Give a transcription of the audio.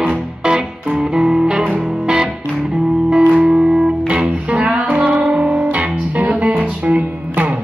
How long till they're true?